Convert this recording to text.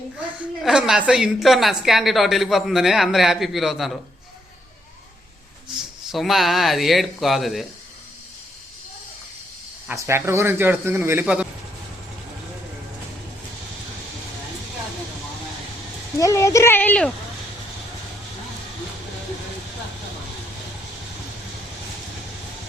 నస ఇంట్లో నస క్యాండిడేట్ ఒకటి వెళ్ళిపోతుందని అందరు హ్యాపీ ఫీల్ అవుతున్నారు. సుమా, అది ఏడుపు కాదు, అది ఆ స్వెటర్ గురించి ఏడుస్తుంది. నువ్వు వెళ్ళిపోతావు. వెళ్ళు, ఎదురా వెళ్ళు.